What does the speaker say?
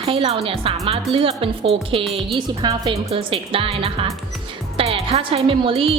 ให้เราเนี่ยสามารถเลือกเป็น 4K 25 frame per sec ได้นะคะ แต่ถ้าใช้ Memory